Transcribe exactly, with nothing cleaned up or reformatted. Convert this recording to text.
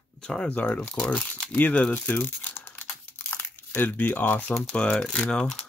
Charizard, of course. Either of the two. It'd be awesome, but, you know,